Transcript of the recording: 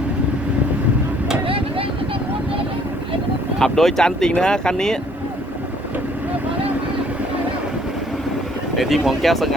ขับโดยจันติงนะฮะคันนี้ ในทีมของแก้วสง่า